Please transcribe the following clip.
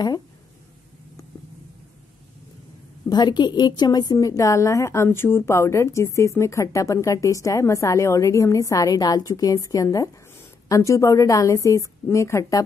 है। भर के 1 चम्मच इसमें डालना है अमचूर पाउडर, जिससे इसमें खट्टापन का टेस्ट आए। मसाले ऑलरेडी हमने सारे डाल चुके हैं इसके अंदर। अमचूर पाउडर डालने से इसमें खट्टा।